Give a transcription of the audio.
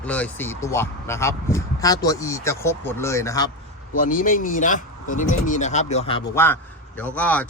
เลย 4 ตัวนะครับ ถ้าตัว E จะครบหมดเลยนะครับ ตัวนี้ไม่มีนะ ตัวนี้ไม่มีนะครับ เดี๋ยวหาบอกว่า เดี๋ยวก็